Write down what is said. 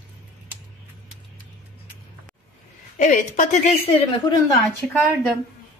Evet, patateslerimi fırından çıkardım.